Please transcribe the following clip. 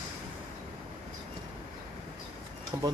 한 번.